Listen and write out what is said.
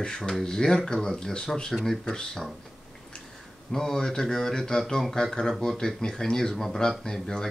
Большое зеркало для собственной персоны. Но это говорит о том, как работает механизм обратной.